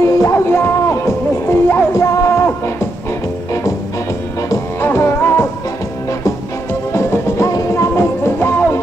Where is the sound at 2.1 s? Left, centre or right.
Left.